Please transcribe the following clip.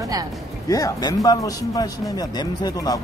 Yeah. 맨발로 신발 신으면 냄새도 나고.